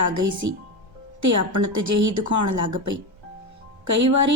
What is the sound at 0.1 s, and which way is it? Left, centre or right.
A woman's voice, right.